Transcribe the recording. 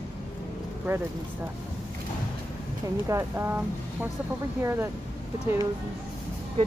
Breaded and stuff. Okay, and you got more stuff over here, that potatoes and good.